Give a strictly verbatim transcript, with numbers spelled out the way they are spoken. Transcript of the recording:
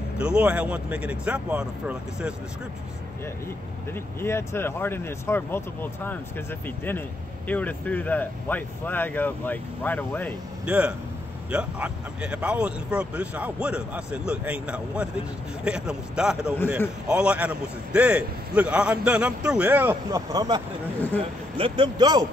Because the Lord had wanted to make an example out of Pharaoh, like it says in the scriptures. Yeah, he did. He, he had to harden his heart multiple times, because if he didn't, he would have threw that white flag up like right away. Yeah. Yeah, I, I, if I was in Pharaoh's position, I would have. I said, look, ain't not one of these animals died over there. All our animals is dead. Look, I, I'm done. I'm through. Hell no, I'm out of here. Man. Let them go.